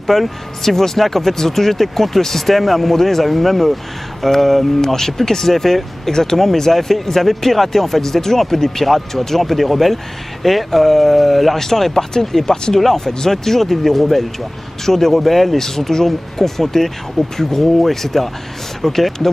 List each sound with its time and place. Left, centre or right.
0.0 s speech: centre